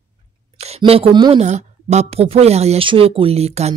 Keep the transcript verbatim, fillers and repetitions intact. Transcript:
Mais komona bapropos ya Ariachou ekoleka.